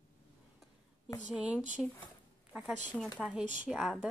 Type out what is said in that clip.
E, gente, a caixinha tá recheada.